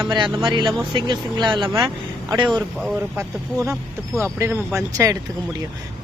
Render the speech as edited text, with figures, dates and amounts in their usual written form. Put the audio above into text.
அந்த மாதிரி இல்லாமல் சிங்கிள் சிங்கிளாக இல்லாமல் அப்படியே ஒரு 10 பூனா 10 பூ அப்படியே நம்ம பஞ்சாக எடுத்துக்க முடியும்.